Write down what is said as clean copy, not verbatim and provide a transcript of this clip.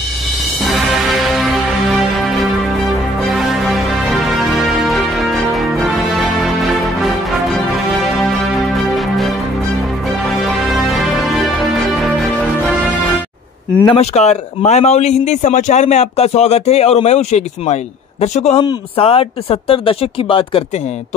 नमस्कार, माय माउली हिंदी समाचार में आपका स्वागत है और मैं हूं शेख इस्माइल। दर्शकों, हम 60-70 दशक की बात करते हैं तो।